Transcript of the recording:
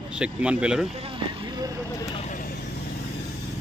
Shaktimaan baler.